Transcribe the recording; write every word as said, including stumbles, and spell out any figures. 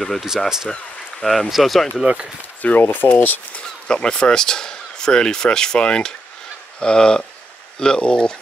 Of a disaster. Um, so I'm starting to look through all the falls. Got my first fairly fresh find. Uh, little.